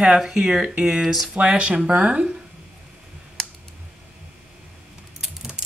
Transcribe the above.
I have here is Flash and Burn.